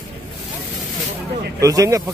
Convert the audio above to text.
Özellikle.